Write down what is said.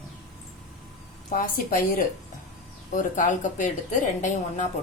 பாசி பயிறு ஒரு 1/4 கப்பு எடுத்து ரெண்டையும் ஒன்றா போட்டு.